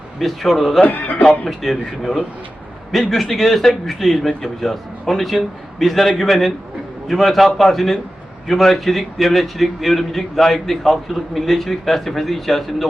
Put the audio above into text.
Biz Çorlu'da da 60 diye düşünüyoruz. Biz güçlü gelirsek güçlü hizmet yapacağız. Onun için bizlere güvenin. Cumhuriyet Halk Partisi'nin cumhuriyetçilik, devletçilik, devrimcilik, laiklik, halkçılık, milliyetçilik felsefesi içerisinde.